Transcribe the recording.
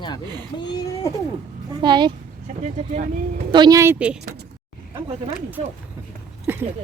ใส่ ชัดเจนชัดเจนนี่ ตัวใหญ่ติ ทำข่อยจะมาดิเจ้า